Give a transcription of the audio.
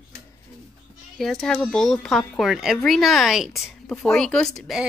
He has to have a bowl of popcorn every night before he goes to bed.